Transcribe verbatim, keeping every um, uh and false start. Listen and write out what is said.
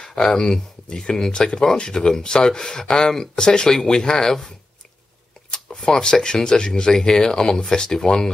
Um, you can take advantage of them. So um, essentially we have five sections, as you can see here. I'm on the festive one.